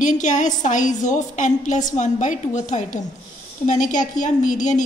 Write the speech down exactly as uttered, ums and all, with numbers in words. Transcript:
क्या है? Size of n plus one by two item. तो मैंने क्या किया, मीडियन।